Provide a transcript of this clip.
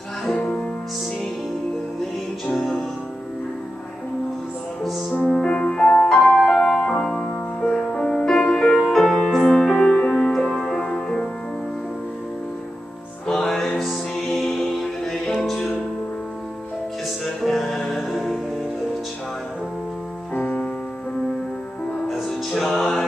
I've seen an angel who loves. I've seen an angel kiss the hand of a child as a child.